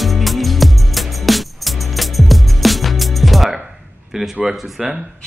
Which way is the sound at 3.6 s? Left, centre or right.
Centre.